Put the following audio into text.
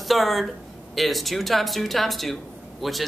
Third is 2 times 2 times 2, which is